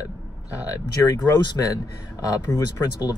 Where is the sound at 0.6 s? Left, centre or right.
Left.